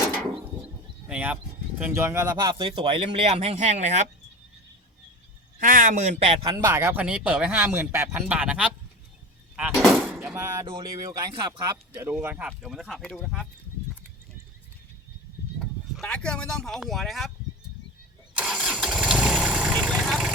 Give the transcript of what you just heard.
นี่ครับ เครื่องยนต์ก็สภาพสวยๆเลี่ยมๆแห้งๆเลยครับ58,000 บาทครับคันนี้เปิดไว้58,000 บาทนะครับ อ่ะเดี๋ยวมาดูรีวิวการขับครับ เดี๋ยวดูการขับ เดี๋ยวผมจะขับให้ดูนะครับ สตาร์ทเครื่องไม่ต้องเผาหัวเลยครับ ติดเลยครับ